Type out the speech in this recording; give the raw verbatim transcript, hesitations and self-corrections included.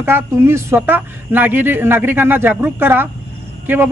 नका. तुम्ही स्वतः नागरिक नागरिकांना जागरूक करा की बाबा.